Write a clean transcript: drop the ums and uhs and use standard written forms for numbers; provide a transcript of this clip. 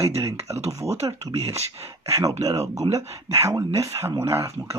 I drink a lot of water to be healthy. إحنا وبنقرا الجملة نحاول نفهم ونعرف.